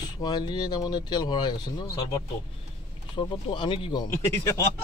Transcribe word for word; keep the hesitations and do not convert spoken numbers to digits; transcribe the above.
ছোৱালীয়ে তাৰমানে তেল ভৰাই আছে ন। চৰবতটো। চৰবতটো আমি কি ক'ম?